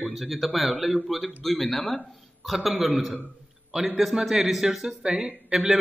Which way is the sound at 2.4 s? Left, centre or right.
Centre.